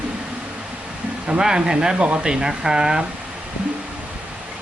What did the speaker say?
สามารถอ่านแผ่นได้ปกตินะครับ